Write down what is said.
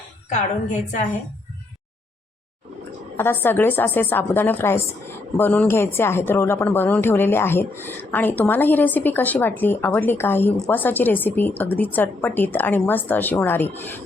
काढून घ्यायचं आहे. आता सगळेच असे साबुदाणे फ्रायस बनवून घ्यायचे आहेत. रोल आपण बनवून ठेवलेले आहेत. आणि तुम्हाला ही रेसिपी कशी वाटली, आवडली का? ही उपवासाची रेसिपी अगदी चटपटीत आणि मस्त अशी होणारी.